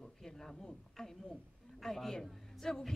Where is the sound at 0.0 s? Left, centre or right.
Centre.